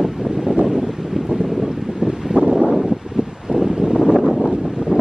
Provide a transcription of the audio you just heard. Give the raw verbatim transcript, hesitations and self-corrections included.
(no speech)